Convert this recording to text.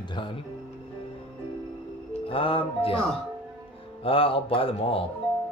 Done. Yeah. I'll buy them all.